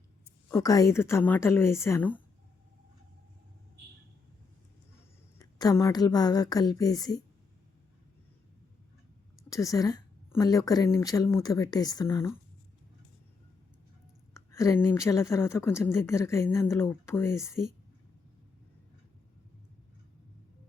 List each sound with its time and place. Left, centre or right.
0.5 s a woman's voice: centre
5.4 s a woman's voice: centre
9.5 s a woman's voice: centre
14.3 s a woman's voice: centre